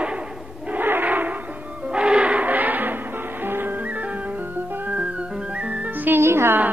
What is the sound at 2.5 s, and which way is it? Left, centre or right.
Music, right.